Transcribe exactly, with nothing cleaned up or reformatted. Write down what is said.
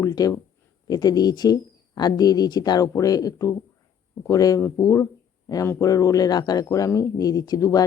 উল্টে পেতে দিয়েছি আর দিয়ে দিয়েছি তার উপরে একটু করে পুর, এরম করে রোলের আকারে করে আমি দিয়ে দিচ্ছি দুবার।